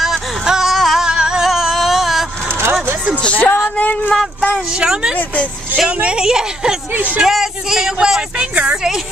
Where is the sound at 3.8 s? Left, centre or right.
Left.